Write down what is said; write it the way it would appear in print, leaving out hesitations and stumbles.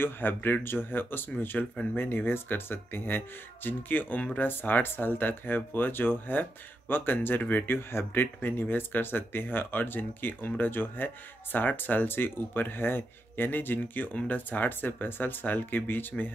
Hybrid जो है उस म्यूचुअल फंड में निवेश कर सकते हैं। जिनकी उम्र 60 साल तक है वह जो है वह कंजर्वेटिव हाइब्रिड में निवेश कर सकते हैं और जिनकी उम्र जो है 60 साल से ऊपर है, यानी जिनकी उम्र 60 से 65 साल के बीच में।